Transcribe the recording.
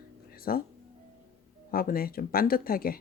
그래서 화분에 좀 반듯하게.